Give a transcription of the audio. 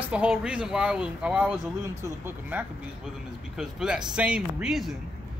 The whole reason why I was alluding to the book of Maccabees with him is because for that same reason.